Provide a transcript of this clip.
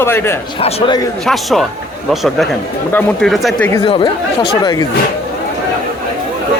ভাই এটা? 700 টাকা কেজি। 700। দর্শক দেখেন, মোটামুটি এটা 4টা কেজি হবে, 700 টাকা কেজি।